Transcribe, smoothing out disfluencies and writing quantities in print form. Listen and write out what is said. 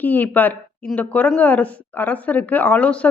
பார். இந்த குரங்கு அரசருக்கு ஆலோச.